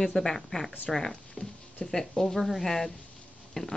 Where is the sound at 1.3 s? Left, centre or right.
Left.